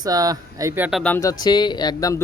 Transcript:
এই পেয়ারটার দাম চাচ্ছি একদম।